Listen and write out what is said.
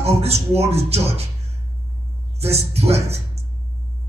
Of this world is judged. Verse 12.